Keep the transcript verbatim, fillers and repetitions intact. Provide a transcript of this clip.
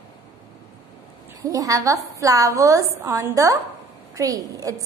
We have a flowers on the tree. It's